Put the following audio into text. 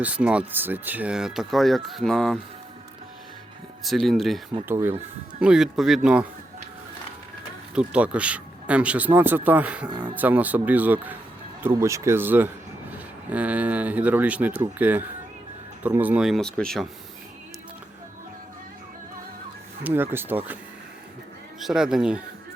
16, така як на циліндрі мотовил. Ну і відповідно тут також М16. Це в нас обрізок трубочки з гідравлічної трубки тормозної москвича. Ну, якось так. Всередині.